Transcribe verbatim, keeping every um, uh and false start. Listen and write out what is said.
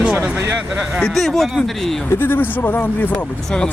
Що роздає е, Богдан Іди, от він. Андріїв. Іди дивися, що Богдан Андріїв робить. Що він?